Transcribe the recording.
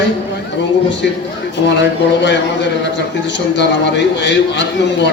এবং উপস্থিত আমার এক বড় ভাই, আমাদের এলাকার কৃতি সন্তান, আমার এই 8 নম্বর।